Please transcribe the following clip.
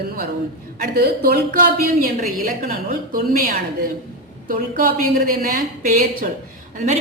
வரும். அடுத்தது தொல்காப்பியம் என்ற இலக்கண நூல் தொன்மையானது. தொல்காப்பியங்கிறது என்ன? பெயர் சொல். அந்த மாதிரி.